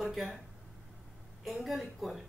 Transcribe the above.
पर क्या है, एंगल इक्वल है।